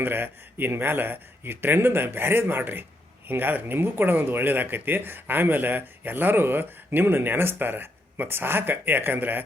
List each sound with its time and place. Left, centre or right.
0.0 s speech: right